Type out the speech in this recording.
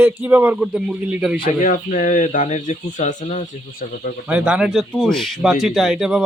কি ব্যবহার করতেন মুরগির লিটার হিসেবে? আগে আপনি ধানের যে খোসা আছে না, সেই খোসা ব্যবহার করতেন। মানে ধানের যে তুষ বা চিটা, এটা ব্যবহার।